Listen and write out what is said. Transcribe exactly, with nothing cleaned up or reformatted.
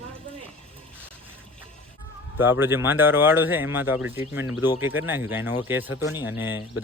તો આપણો જે માંદાવાળો વાળો છે એમાં તો આપણે ટ્રીટમેન્ટ બધું ઓકે કરી નાખ્યું, કાંઈ નવો કેસ હતો નહીં અને બધા.